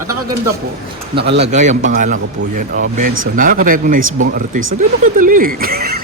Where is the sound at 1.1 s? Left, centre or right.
Right.